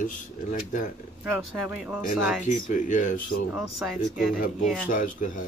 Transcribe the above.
And like that. Oh, so that way all sides. And I keep it, yeah. So all sides get it, it have both sides could have.